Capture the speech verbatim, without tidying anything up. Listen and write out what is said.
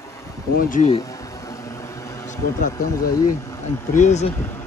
Onde nós contratamos aí a empresa.